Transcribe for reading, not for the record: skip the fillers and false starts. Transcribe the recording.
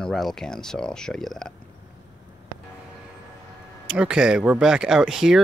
A rattle can, so I'll show you that. Okay, we're back out here.